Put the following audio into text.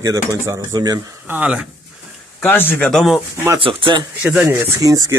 Nie do końca rozumiem, ale każdy wiadomo ma co chce. Siedzenie jest chińskie.